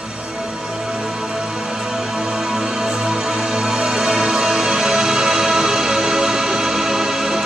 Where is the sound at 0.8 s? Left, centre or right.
Centre.